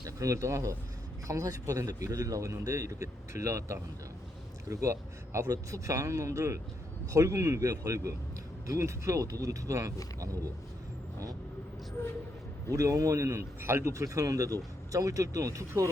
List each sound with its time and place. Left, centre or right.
0.0 s a man's voice: right
12.7 s a man's voice: right